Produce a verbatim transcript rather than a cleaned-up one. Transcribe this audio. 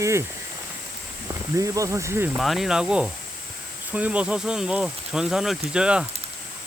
능이버섯이 많이 나고 송이버섯은 뭐 전산을 뒤져야.